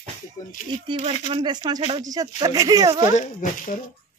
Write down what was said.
ଇତି ବର୍ତ୍ତମାନ ରେଶମା ଛଡ଼ାଉଛି ଛତୁ ତରକାରୀ ହବ। ବ୍ୟସ୍ତରେ।